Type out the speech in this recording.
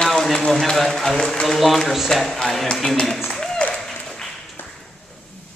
Now, and then we'll have a little longer set in a few minutes.